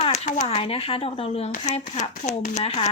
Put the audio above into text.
ถวายนะคะ ดอกดาวเรืองให้พระพรหมนะคะ